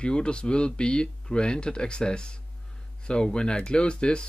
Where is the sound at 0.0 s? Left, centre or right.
Centre.